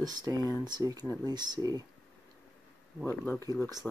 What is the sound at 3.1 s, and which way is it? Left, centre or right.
Speech, centre.